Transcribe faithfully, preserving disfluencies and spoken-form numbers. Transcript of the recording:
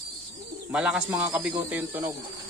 Malakas mga kabigote yung tunog.